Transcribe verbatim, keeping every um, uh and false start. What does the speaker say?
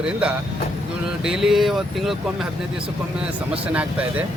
ಇದು ಡೈಲಿ ತಿಂಗಳಕ್ಕೊಮ್ಮೆ, ಹದಿನೈದು ದಿವಸಕ್ಕೊಮ್ಮೆ ಸಮಸ್ಯೆನೇ ಆಗ್ತಾ ಇದೆ.